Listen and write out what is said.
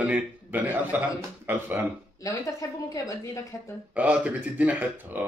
بانيه بانيه، الف هنا الف هنا. لو انت بتحبه ممكن ابقى اديلك حتة. آه، تبي تديني حتة. آه.